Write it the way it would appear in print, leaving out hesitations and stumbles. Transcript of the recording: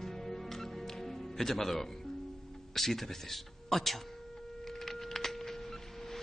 He llamado 7 veces. 8.